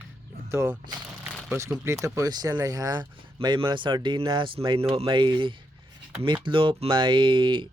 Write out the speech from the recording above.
Ito. Tapos kumpleto po siya, Nay, ha. May mga sardinas, may no, may meatloaf, may